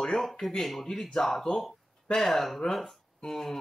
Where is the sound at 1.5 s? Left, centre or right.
Centre.